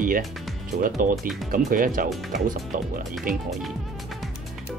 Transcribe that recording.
以咧做得多啲，咁佢咧就90度噶啦，已經可以。